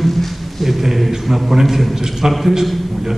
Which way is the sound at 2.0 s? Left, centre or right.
Centre.